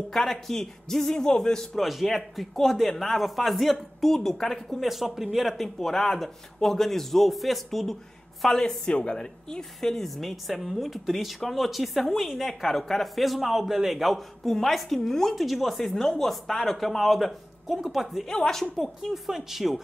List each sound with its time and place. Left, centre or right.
0.1 s a man's voice: centre
1.8 s speech: centre
5.8 s a man's voice: centre
9.8 s speech: centre
17.6 s speech: centre
18.5 s a man's voice: centre
19.0 s speech: centre